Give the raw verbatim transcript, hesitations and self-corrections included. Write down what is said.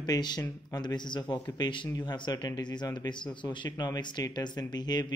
On the basis of occupation, you have certain disease. On the basis of socioeconomic status and behavior.